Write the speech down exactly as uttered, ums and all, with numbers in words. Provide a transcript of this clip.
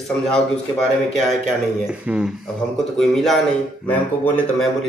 समझाओ कि उसके बारे में क्या है क्या नहीं है। अब हमको तो कोई मिला नहीं। मैम को बोले तो मैम बोली।